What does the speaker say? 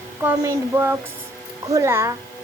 Comment box খোলা।